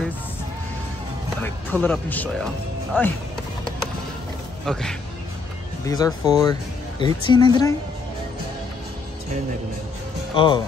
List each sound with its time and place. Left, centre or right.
1.4 s speech: centre
4.6 s speech: centre
5.9 s speech: centre
10.3 s speech: centre